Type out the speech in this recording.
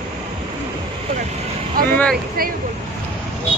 पकड़। सही में बोल।